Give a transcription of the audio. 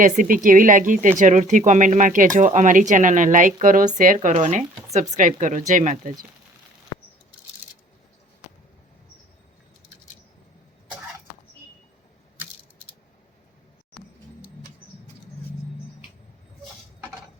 Recipe કેવી લાગી તે જરૂરથી કોમેન્ટમાં કહેજો. અમારી ચેનલને લાઇક કરો, શેર કરો અને સબસ્ક્રાઈબ કરો. જય માતાજી.